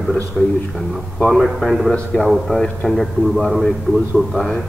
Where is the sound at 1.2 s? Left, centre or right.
Centre.